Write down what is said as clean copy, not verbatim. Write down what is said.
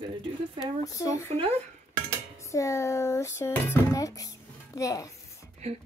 Gonna do the fabric softener. So next, this.